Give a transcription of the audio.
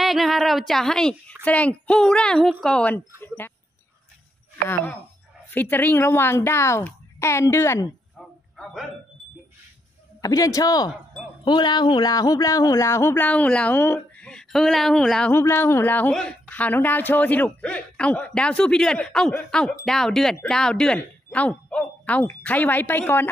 กนะคะ เราจะให้แสดงฮูลาฮูปก่อนนะ อ้าว featuring ระหว่างดาว and เดือน อ่ะพี่เดือนโชว์ ฮูลาฮูลาฮูปลาฮูลาฮูปลาฮูลาฮู ฮูลาฮูลาฮูปลาฮูลาฮูเอาน้องดาวโชว์สิลูก เอาดาวสู้พี่เดือน เอาเอาดาวเดือน ดาวเดือน เอา เอาใครไหวไปก่อน